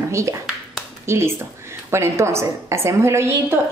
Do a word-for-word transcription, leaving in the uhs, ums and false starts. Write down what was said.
Y ya, y listo. Bueno, entonces hacemos el hoyito.